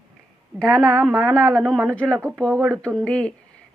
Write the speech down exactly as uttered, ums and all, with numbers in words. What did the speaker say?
ధన మానాలను మనుజులకు పోగొడుతుంది.